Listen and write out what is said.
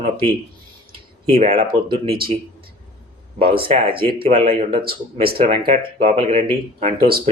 నొప్పి ఈవేళ పొద్దున్నుంచి. బహుశా అజీర్తి వల్ల అయి ఉండొచ్చు. మిస్టర్ వెంకట్, లోపలికి రండి అంటూ.